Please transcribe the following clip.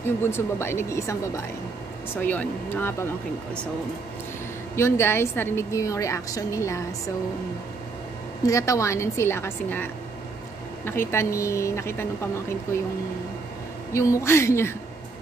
Yung bunsong babae, nag-iisang babae. So, yon mga pamangkin ko. So, yun guys, narinig niyo yung reaction nila. So, nagatawanan sila kasi nga, nakita nung pamangkin ko yung mukha niya.